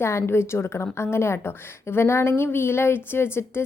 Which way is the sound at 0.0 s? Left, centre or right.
Left.